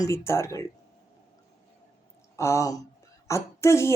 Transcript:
காண்பித்தார்கள். ஆம், அத்தகைய.